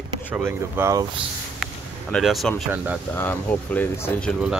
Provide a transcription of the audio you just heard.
Troubling the valves under the assumption that hopefully this engine will not.